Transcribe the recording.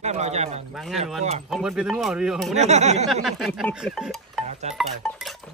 น้ำเราย่าน บางงานวันของเพิ่นเป็นตะนัวดีของเนี่ย เอาจัดไป